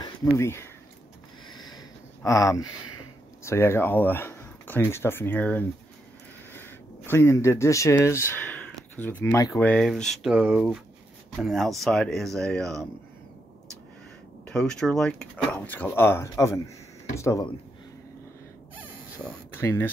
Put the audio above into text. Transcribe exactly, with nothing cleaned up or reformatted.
Movie. Um, so yeah, I got all the cleaning stuff in here and cleaning the dishes. Comes with microwave, stove, and then outside is a um, toaster, like, oh, what's it called? Uh, oven, stove oven. So clean this.